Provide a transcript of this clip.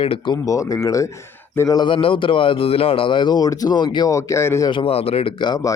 എടുക്കുമ്പോൾ നിങ്ങളെ തന്നെ ഉത്തരവാദിത്തത്തിലാണ്. അതായത് ഓടിച്ച് നോക്കി ഓക്കെ ആയതിനു ശേഷം മാത്രം എടുക്കുക.